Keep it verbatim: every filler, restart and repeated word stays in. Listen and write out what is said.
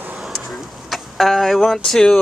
I want to.